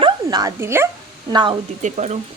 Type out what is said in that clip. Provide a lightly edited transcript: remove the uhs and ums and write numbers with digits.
না দিলে নাও দিতে পারো।